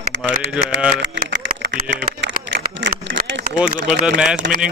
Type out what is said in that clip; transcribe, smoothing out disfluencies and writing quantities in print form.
हमारे जो है ये बहुत ज़बरदस्त मैच विनिंग।